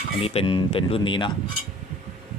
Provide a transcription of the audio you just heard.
อันนี้เป็นรุ่นนี้เนาะ